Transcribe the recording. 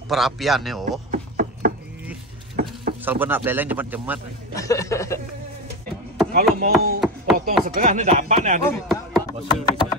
Perapian nih, oh. Asal benak Buleleng jemet-jemet. Kalau mau potong setengah nih dapat nih.